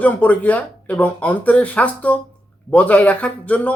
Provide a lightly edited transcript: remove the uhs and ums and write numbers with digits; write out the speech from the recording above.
হজম প্রক্রিয়া এবং অন্ত্রের স্বাস্থ্য বজায় রাখার জন্য।